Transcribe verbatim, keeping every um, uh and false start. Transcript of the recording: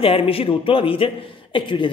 Termici, tutto, la vite e chiudete.